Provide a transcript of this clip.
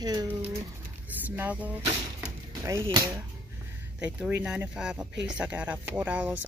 Two Snuggles right here. They $3.95 a piece. I got a $4